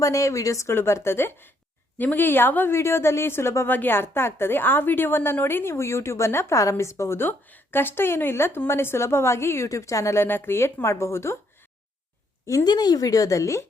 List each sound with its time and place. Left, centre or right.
0.0 s speech: left
0.7 s a woman's voice: left
3.7 s a woman's voice: left
9.6 s speech: left
10.2 s a woman's voice: left
12.6 s speech: left